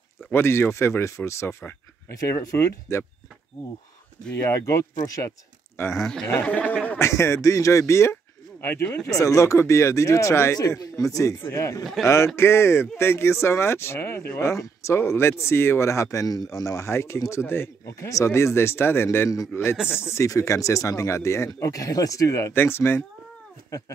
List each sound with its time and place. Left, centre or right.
0.3 s speech: left
4.5 s speech: left
5.9 s speech: centre
6.4 s a sound: centre
7.0 s speech: left
11.8 s speech: centre
12.4 s speech: left
19.5 s a man's voice: left